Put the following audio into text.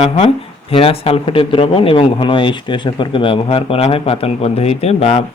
হয়। ফেরাস সালফেটের দ্রবণ এবং ঘন H2SO4কে ব্যবহার করা হয় পাতন পদ্ধতিতে বা।